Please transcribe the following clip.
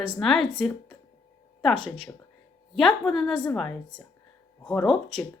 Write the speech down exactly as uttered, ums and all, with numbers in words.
Знають цих пташечок. Як вони називаються? Горобчик.